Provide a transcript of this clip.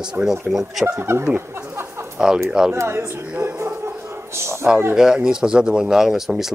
Smo u jednom trenutku čak i gubili, ali nismo zadovoljni, naravno smo mislili.